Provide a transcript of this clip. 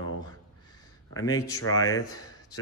I may try it.